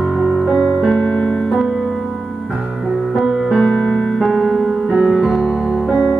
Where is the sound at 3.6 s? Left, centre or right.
Centre.